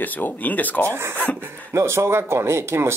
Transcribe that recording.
ですよ。いいんですか？の小学校に勤務し